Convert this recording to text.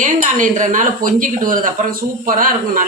தேங்காய் எண்ணெய்ன்றனால பொங்கிக்கிட்டு வருது. அப்புறம் சூப்பராக இருக்கும்.